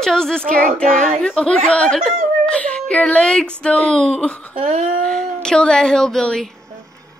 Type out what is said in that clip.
Chose this character. Oh god. Your legs though. Kill that hillbilly.